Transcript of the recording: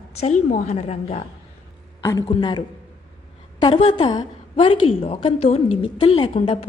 చల్ మోహనరంగా అనుకున్నారు. తరువాత వారికి లోకంతో నిమిత్తం లేకుండా.